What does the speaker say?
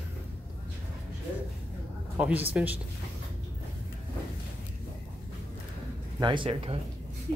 Oh, he just finished. Nice haircut.